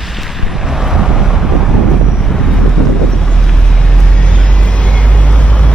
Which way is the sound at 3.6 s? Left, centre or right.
Left.